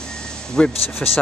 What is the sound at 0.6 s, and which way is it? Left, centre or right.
Speech, centre.